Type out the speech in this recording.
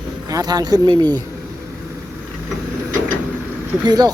หาทางขึ้นไม่มี พี่แล้ว